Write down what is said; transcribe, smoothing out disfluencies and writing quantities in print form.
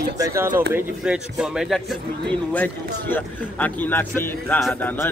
Inveja não vem de frente, comédia que os meninos é de mentira. Aqui na quebrada, nós.